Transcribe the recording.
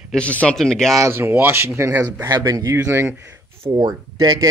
This is something the guys in Washington have been using for decades.